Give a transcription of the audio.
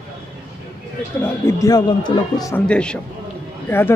ఇక్కడ విద్యావంతులకు సందేశం. పేద.